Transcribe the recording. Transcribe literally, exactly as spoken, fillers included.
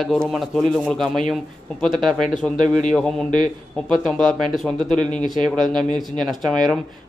கௌரவமான தொழில் உங்களுக்கு அமையும். முப்பத்தெட்டாவது பாயிண்ட்டு சொந்த வீடு யோகம் உண்டு. முப்பத்தொம்பதாவது பாயிண்ட்டு சொந்த தொழில் நீங்கள் செய்யக்கூடாதுங்க, மீறி செஞ்சால் நஷ்டமாயிரும்.